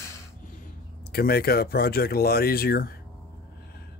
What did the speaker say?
Can make a project a lot easier.